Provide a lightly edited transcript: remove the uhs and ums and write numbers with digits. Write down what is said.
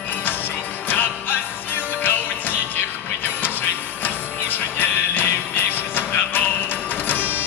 Пушчу, каб асілкаў дзікіх п'ючых узмужнелі між звяроў.